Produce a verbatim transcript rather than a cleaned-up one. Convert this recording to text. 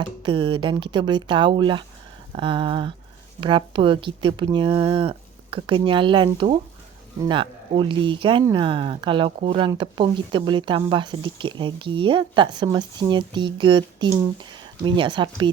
Rata dan kita boleh tahulah uh, berapa kita punya kekenyalan tu nak uli kan. Ha, kalau kurang tepung, kita boleh tambah sedikit lagi ya. Tak semestinya tiga tin minyak sapi.